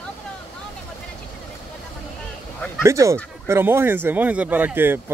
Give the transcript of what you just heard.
Bichos, pero mójense, mójense para que.